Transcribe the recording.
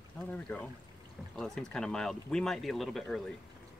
Oh, there we go. Well, that seems kind of mild. We might be a little bit early.